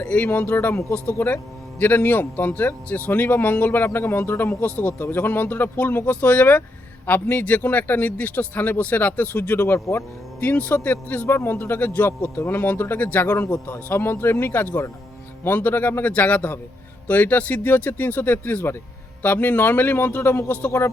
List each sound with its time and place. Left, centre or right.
0.0 s a man's voice: centre
0.3 s speech: left
1.2 s a man's voice: left
11.3 s a man's voice: left
13.3 s a man's voice: left